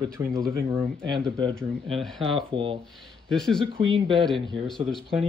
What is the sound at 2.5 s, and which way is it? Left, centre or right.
Speech, right.